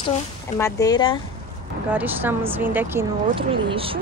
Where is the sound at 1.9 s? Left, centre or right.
Centre.